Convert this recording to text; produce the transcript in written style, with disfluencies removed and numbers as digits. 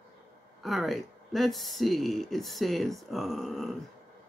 All right, let's see. It says,